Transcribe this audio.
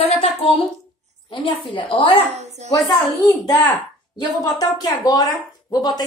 Já tá como? É, minha filha? Olha, coisa linda! E eu vou botar o que agora? Vou botar.